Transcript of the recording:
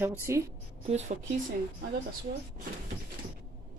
Healthy, good for kids and adults as well.